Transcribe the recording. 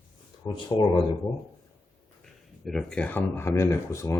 두 촉을 가지고 이렇게 한 화면에 구성을.